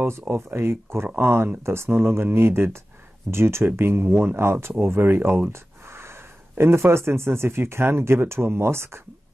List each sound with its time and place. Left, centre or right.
0.3 s speech: right
5.5 s a sound: right
6.6 s speech: right